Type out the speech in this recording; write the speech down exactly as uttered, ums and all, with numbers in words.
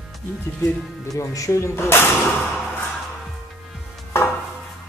И теперь берем еще один профиль.